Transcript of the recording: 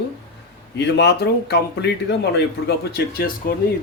ఇది మాత్రం కంప్లీట్గా మనం ఎప్పటికప్పుడు చెక్ చేసుకొని.